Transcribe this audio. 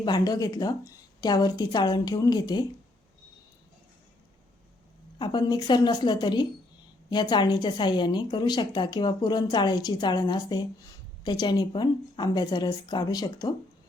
भांडं घेतलं, त्यावरती चाळण ठेवून घेते. आपण मिक्सर नसलं तरी ह्या चाळणीच्या साहाय्याने करू शकता किंवा पुरण चाळायची चाळण असते त्याच्याने पण आंब्याचा रस काढू शकतो.